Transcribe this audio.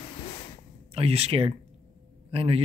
Are you scared? I know you.